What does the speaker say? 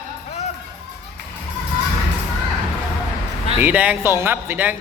สีแดงส่งครับ สีแดง